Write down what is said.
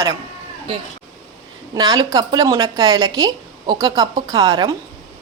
4 కప్పుల మునక్కాయలకి 1 కప్పు కారం.